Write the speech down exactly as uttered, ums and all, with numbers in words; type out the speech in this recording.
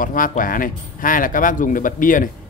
Hoa quả này, hai là các bác dùng để bật bia này.